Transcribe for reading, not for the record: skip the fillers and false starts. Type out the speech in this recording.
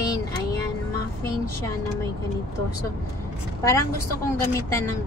Ayan, muffin siya na may ganito. So, parang gusto kong gamitan ng